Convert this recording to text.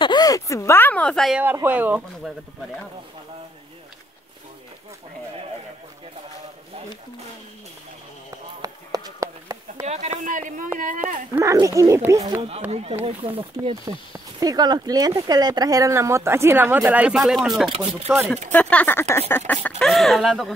Vamos a llevar juego. Yo voy a querer una de limón y una de jarabe. Mami, ¿y mi piso? Ahorita voy con los clientes. Sí, con los clientes que le trajeron la moto. Allí la moto, la bicicleta. Con los conductores. Está hablando con